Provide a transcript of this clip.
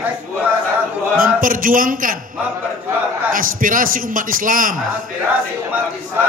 Memperjuangkan aspirasi umat Islam.